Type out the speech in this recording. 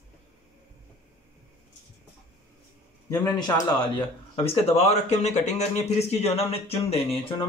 ये हमने निशान लगा लिया। अब इसका दबाव रख के हमने कटिंग करनी है, फिर इसकी जो है ना हमने चुन देनी है। चुन।